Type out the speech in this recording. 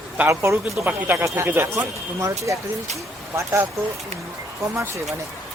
তারপরেও কিন্তু বাকি টাকা থেকে যাচ্ছে। এখন তোমার হচ্ছে একটা জিনিস কি, বাটা তো কম আসে, মানে।